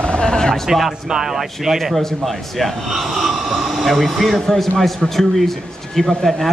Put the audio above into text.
I see that smile. I She likes frozen mice, yeah. Now we feed her frozen mice for two reasons. To keep up that natural.